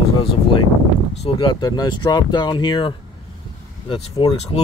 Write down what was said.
As of late. Still got that nice drop down here. That's Ford exclusive.